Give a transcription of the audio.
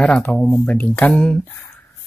Atau membandingkan.